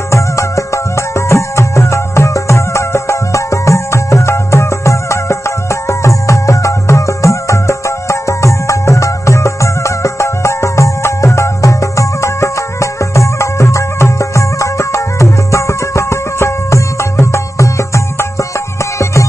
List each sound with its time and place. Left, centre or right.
0.1 s music: left